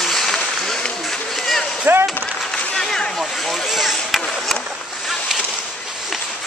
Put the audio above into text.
10.